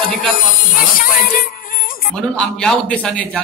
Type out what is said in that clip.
अधिकार प्राप्त झालाच पाहिजे. म्हणून या उद्देशाने.